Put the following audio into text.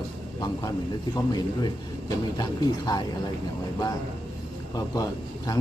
ฟังความเห็นและที่เขาไม่เห็นด้วยจะมีทางคลี่คลายอะไรอย่างไรบ้าง ก็ทั้ง